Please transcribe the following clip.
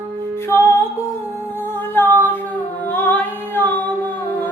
সকল আশায় আমার।